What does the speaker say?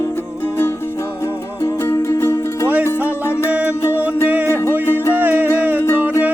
দর্শন। কয় সালামে মনে হইলে।